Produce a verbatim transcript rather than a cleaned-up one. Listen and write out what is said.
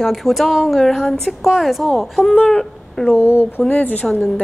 제가 교정을 한 치과에서 선물로 보내주셨는데.